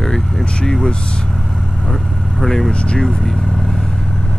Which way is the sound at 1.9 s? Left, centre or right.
Centre.